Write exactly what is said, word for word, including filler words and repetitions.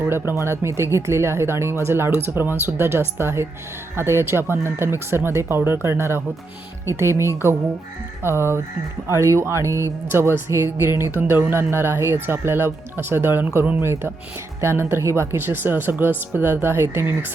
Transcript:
एवढ्या प्रमाणात मी ते घेतलेले आहेत आणि माझं लाडूचं प्रमाणसुद्धा जास्त आहे. आता याची आपण नंतर मिक्सरमध्ये पावडर करणार आहोत. इथे मी गहू, अळीव आणि जवस हे गिरणीतून दळून आणणार आहे. याचं आपल्याला असं दळण करून मिळतं. त्यानंतर हे बाकीचे स सगळंच पदार्थ आहेत ते मी मिक्सर.